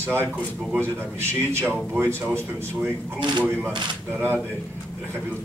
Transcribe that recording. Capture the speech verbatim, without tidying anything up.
Saljko zbog ozljeda mišića, obojica ostaju u svojim klubovima da rade rehabilitaciju.